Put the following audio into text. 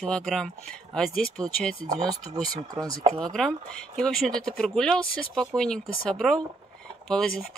Килограмм, а здесь получается 98 крон за килограмм. И, в общем-то, ты прогулялся спокойненько, собрал, полазил в